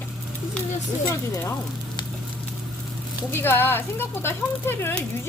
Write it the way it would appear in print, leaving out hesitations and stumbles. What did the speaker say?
으스러지네요. 고기가 생각보다 형태를 유지.